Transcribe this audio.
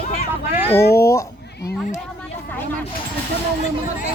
โอ้